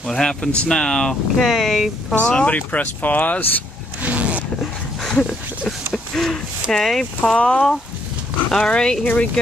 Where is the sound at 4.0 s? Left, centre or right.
Right.